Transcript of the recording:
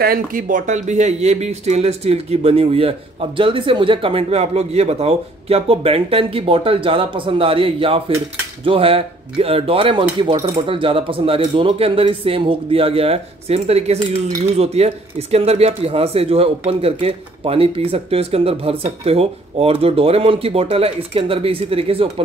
10 की बॉटल भी है, ये भी स्टेनलेस स्टील की बनी हुई है। अब जल्दी से मुझे कमेंट में आप लोग ये बताओ कि आपको बेन 10 की बॉटल ज़्यादा पसंद आ रही है या फिर जो है डोरेमोन की वाटर बॉटल ज़्यादा पसंद आ रही है। दोनों के अंदर ही सेम हुक दिया गया है, सेम तरीके से यूज़ होती है। इसके अंदर भी आप यहाँ से जो है ओपन करके पानी पी सकते हो, इसके अंदर भर सकते हो। और जो डोरेमोन की बॉटल है इसके अंदर भी इसी तरीके से ओपन।